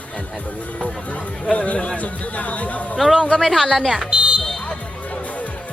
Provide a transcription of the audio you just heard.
แอนตรงนี้โล่งๆ โล่งๆก็ไม่ทันแล้วเนี่ย